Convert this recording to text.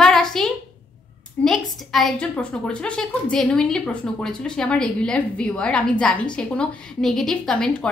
এবার আসি নেক্সট আরেকজন প্রশ্ন করেছিল, সে খুব জেনুইনলি প্রশ্ন করেছিল, সে আমার রেগুলার ভিউয়ার, আমি জানি সে কোনো নেগেটিভ কমেন্ট করে।